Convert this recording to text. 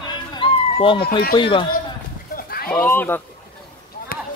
ពង22បាទបើសិនតែ។